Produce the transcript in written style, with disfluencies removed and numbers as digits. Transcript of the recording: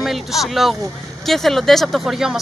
Μέλη του Συλλόγου και εθελοντές από το χωριό μας.